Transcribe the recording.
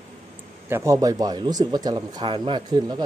แต่พอบ่อยๆ รู้สึกว่าจะรำคาญมากขึ้นแล้วก็